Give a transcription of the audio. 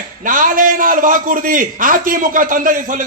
நாலே நாள் வாக்குறுதி அதிமுக தந்ததை சொல்லுங்க.